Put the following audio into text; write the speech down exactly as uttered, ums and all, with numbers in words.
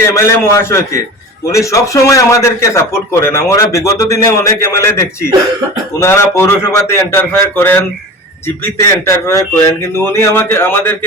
MLA মহাশয়কে, উনি সব সময় আমাদেরকে সাপোর্ট করেন। আমরা বিগত দিনে অনেক এমএলএ দেখছি, ওনারা পৌরসভাতে এন্টারফেয়ার করেন, জিপিতে এন্টারফেয়ার করেন, কিন্তু উনি আমাকে আমাদেরকে।